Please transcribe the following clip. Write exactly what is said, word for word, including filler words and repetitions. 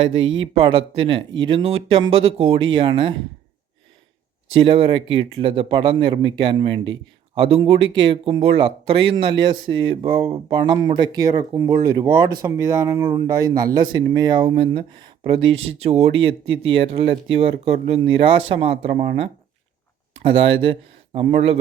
അതായത് ഈ പടത്തിന് ഇരുന്നൂറ്റമ്പത് കോടിയാണ് ചിലവിറക്കിയിട്ടുള്ളത് പടം നിർമ്മിക്കാൻ വേണ്ടി. അതും കൂടി കേൾക്കുമ്പോൾ അത്രയും നല്ല പണം മുടക്കിയിറക്കുമ്പോൾ ഒരുപാട് സംവിധാനങ്ങളുണ്ടായി നല്ല സിനിമയാവുമെന്ന് പ്രതീക്ഷിച്ച് ഓടിയെത്തി തിയേറ്ററിലെത്തിയവർക്കൊരു നിരാശ മാത്രമാണ്. അതായത് നമ്മൾ.